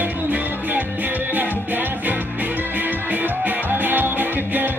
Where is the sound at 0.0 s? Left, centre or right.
Right.